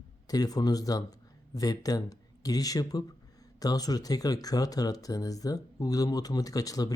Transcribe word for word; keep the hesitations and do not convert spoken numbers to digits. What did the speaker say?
Telefonunuzdan, webten giriş yapıp daha sonra tekrar Q R tarattığınızda uygulama otomatik açılabilir.